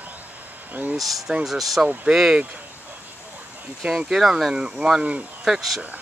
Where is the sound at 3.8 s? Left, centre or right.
Centre.